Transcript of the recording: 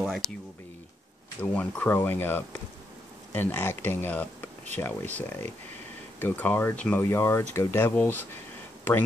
Like you will be the one crowing up and acting up, shall we say. Go Cards, mow yards, go Devils. Bring